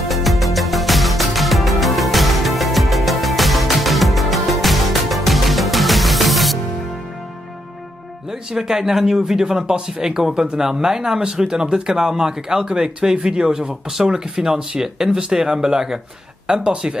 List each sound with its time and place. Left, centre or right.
0.1 s music: centre
8.3 s speech: centre
15.0 s speech: right
15.3 s speech: right